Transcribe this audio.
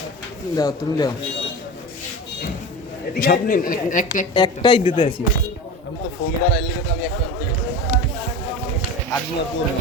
দাও, তুমি দাও, সব নিন, একটাই দিতে আছি। আমি তো ফোন দ্বারা এর লেগে তো আমি একটা আনতে গেছি।